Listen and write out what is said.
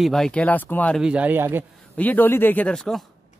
भाई कैलाश कुमार भी जा रही है आगे। ये डोली देखिए दर्शकों।